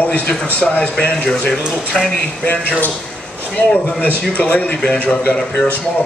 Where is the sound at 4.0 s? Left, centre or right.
Left.